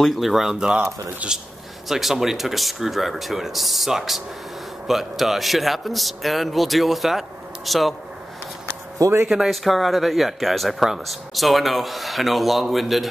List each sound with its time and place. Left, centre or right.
0.0 s speech: centre; by 1.4 s right
1.9 s speech: centre
9.3 s speech: centre